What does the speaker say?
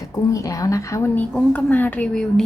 กับกุ้งอีกแล้วนะคะ วันนี้กุ้งก็มารีวิว